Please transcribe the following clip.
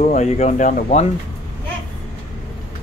Are you going down to 1? Yes.